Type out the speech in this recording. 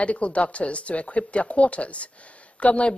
Medical doctors to equip their quarters. Governor